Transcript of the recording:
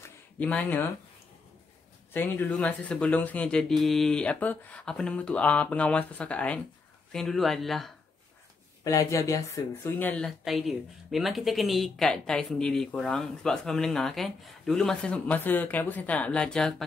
Di mana saya ni dulu masa sebelum saya jadi apa nama tu, pengawas perpustakaan, saya dulu adalah pelajar biasa. So ini adalah tie dia. Memang kita kena ikat tie sendiri korang, sebab sekolah menengah kan. Dulu masa kenapa saya tak nak belajar.